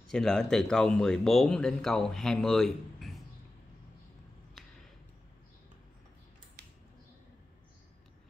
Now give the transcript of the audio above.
Xin lỗi, từ câu 14 đến câu 20.